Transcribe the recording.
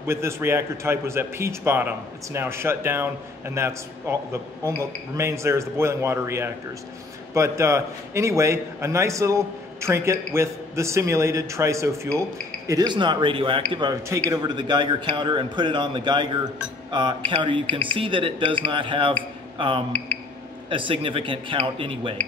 With this reactor type was at Peach Bottom. It's now shut down, and that's all the only remains there is the boiling water reactors. But anyway, a nice little trinket with the simulated TRISO fuel. It is not radioactive. I would take it over to the Geiger counter and put it on the Geiger counter. You can see that it does not have a significant count anyway.